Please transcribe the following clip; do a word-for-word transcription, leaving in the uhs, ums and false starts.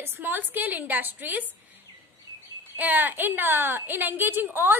Small scale industries uh, in, uh, in engaging all.